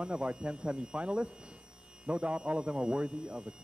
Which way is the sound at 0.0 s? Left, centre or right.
Right.